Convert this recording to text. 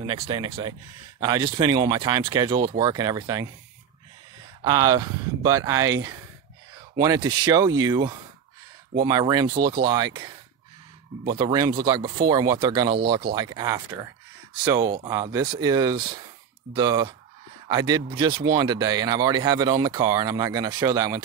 The next day, next day. Just depending on my time schedule with work and everything. But I wanted to show you what my rims look like, what the rims look like before and what they're going to look like after. So this is the, I did just one today, and I've already have it on the car, and I'm not going to show that one.